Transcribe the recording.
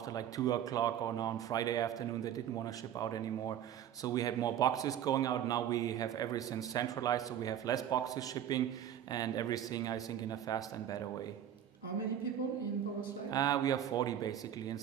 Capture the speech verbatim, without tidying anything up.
Like two o'clock or on Friday afternoon, they didn't want to ship out anymore. So we had more boxes going out. Now we have everything centralized, so we have less boxes shipping and everything, I think, in a fast and better way. How many people in Powerslide? Uh, we are forty basically. In